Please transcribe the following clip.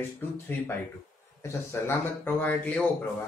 To 3 pi 2. અચ્છા, સલામત પ્રવાહ એટલે એવો પ્રવાહ.